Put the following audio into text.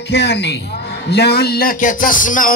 مكاني لعلك تسمع.